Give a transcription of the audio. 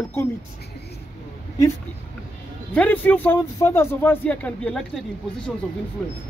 Committee. If very few fathers of us here can be elected in positions of influence.